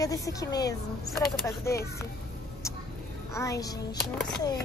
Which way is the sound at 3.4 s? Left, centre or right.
Centre.